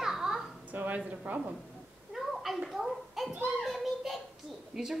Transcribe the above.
So why is it a problem? No, I don't. It's gonna get me dicky. Use your